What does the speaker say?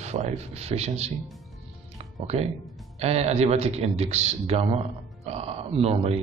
5 efficiency. Okay, and adiabatic index gamma, normally.